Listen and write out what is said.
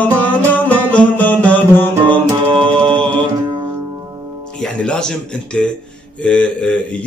لا لا لا لا لا لا لا لا. يعني لازم انت.